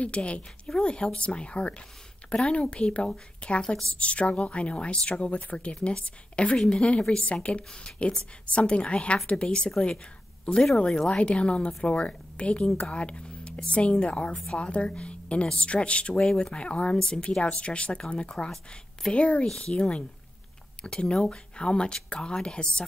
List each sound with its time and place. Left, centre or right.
0.0 s a woman's voice: left
10.4 s a woman's voice: centre
12.9 s a sound: left
13.7 s a woman's voice: left
14.3 s speech: centre
14.6 s a woman's voice: left